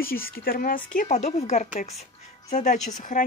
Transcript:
Классические термоноски под обувь Gore-Tex. Задача сохранить.